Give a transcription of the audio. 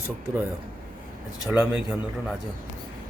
쏙 들어요. 아주 전람회 견우는 아주.